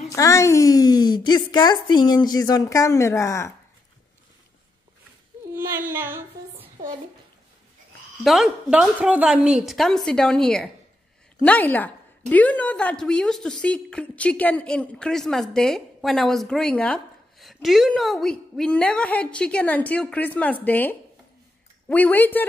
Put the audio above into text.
Ay, disgusting, and she's on camera. My mouth is hood. Don't throw that meat. Come sit down here. Nyla, do you know that we used to see chicken in Christmas Day when I was growing up? Do you know we never had chicken until Christmas Day? We waited.